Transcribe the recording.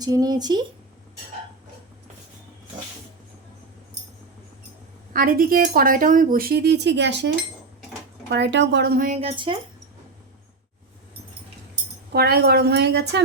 নিয়েছি। আর এদিকে কড়াইটাও আমি বসিয়ে দিয়েছি গ্যাসে, কড়াইটাও গরম হয়ে গেছে। কড়াই গরম হয়ে গেছে।